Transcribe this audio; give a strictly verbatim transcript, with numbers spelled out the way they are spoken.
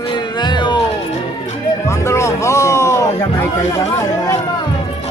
Dinero, manda los dos.